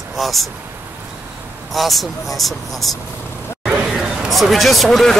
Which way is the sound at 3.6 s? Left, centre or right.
Centre.